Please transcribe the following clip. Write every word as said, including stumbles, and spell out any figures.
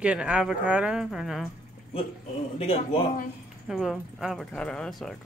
Get an avocado or no? What? Uh, they got guac. Well, avocado, that's what I